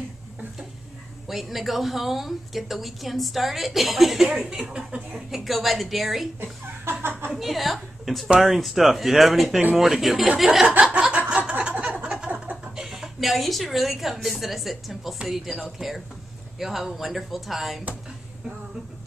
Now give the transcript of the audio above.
Waiting to go home, get the weekend started. Go by the dairy. Go by the dairy. You know. Inspiring stuff. Do you have anything more to give me? No, you should really come visit us at Temple City Dental Care. You'll have a wonderful time.